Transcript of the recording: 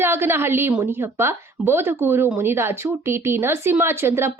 Raganahalli Muniyappa, Bodaguru Muniraju, TT Narasimha Chandrappa.